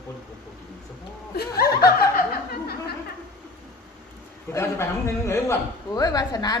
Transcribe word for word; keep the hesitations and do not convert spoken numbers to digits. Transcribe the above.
คนกบกินสปอ กูจะไปทำมึงเลยอ้วน โอ้ยวาสนา